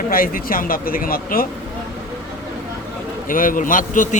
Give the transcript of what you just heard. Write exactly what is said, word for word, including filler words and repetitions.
Price দিচ্ছি আমরা আপনাদেরকে মাত্র, এভাবে বল, মাত্র।